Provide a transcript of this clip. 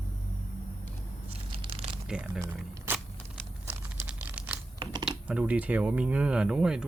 แกะเลย มาดู detail ว่ามีเหงื่อด้วย